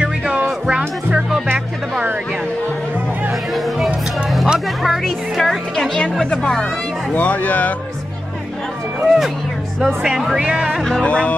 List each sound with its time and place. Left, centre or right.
1.5 s music: right
3.5 s music: centre
4.8 s a woman's voice: centre
7.2 s speech: left
9.0 s music: centre
10.0 s a woman's voice: centre
10.4 s speech: centre
10.8 s speech: centre
11.1 s speech: left